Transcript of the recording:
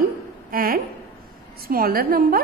And smaller number.